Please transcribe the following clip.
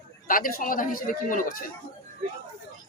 তাদের সমাধান হিসেবে কি মনে করছেন?